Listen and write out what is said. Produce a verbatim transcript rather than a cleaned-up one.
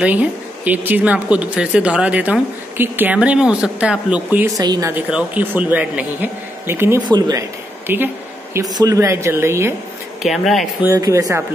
रही हैं। एक चीज़ मैं आपको फिर से दोहरा देता हूँ कि कैमरे में हो सकता है आप लोग को ये सही ना दिख रहा हो कि फुल ब्राइट नहीं है, लेकिन ये फुल ब्राइट है, ठीक है। ये फुल ब्राइट जल रही है, कैमरा एक्सपोजर की वजह से आप।